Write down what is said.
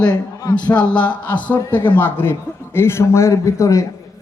ইনশাআল্লাহ আসর থেকে মাগরিব এই সময়ের ভিতরে।